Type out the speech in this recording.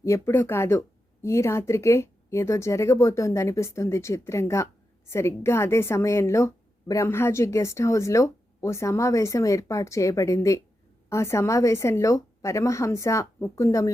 ఎప్పుడో కాదు, ఈ రాత్రికే ఏదో జరగబోతోందనిపిస్తుంది చిత్రంగా. సరిగ్గా అదే సమయంలో బ్రహ్మాజీ గెస్ట్ హౌస్లో ఓ సమావేశం ఏర్పాటు చేయబడింది. ఆ సమావేశంలో పరమహంస, ముకుందంలు.